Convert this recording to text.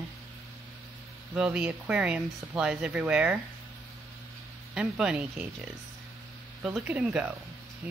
With all the aquarium supplies everywhere. And bunny cages. But look at him go.